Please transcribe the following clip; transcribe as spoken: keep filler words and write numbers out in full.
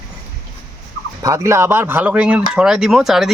ভাতগুলা আবার ভালো করে কিন্তু ছড়াই দিব চারিদিকে।